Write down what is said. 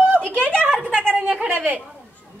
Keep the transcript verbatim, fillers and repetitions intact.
ये क्या हरकत करेंगे खड़े वे?